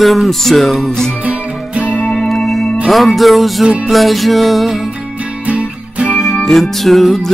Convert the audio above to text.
Themselves of those who pleasure into.